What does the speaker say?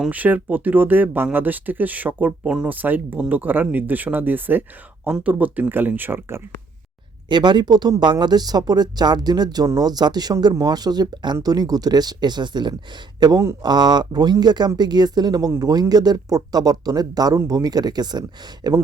ধ্বংসের প্রতিরোধে বাংলাদেশ থেকে সকল পণ্য সাইট বন্ধ করার নির্দেশনা দিয়েছে অন্তর্বর্তীকালীন সরকার। এবারই প্রথম বাংলাদেশ সফরে 4 দিনের জন্য জাতিসংঘের মহাসচিব অ্যান্তনি গুতেরেস এসেছিলেন এবং রোহিঙ্গা ক্যাম্পে গিয়েছিলেন এবং রোহিঙ্গাদের প্রত্যাবর্তনে দারুণ ভূমিকা রেখেছেন এবং।